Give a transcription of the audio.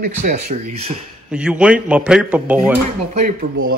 Accessories. You ain't my paper boy. You ain't my paper boy.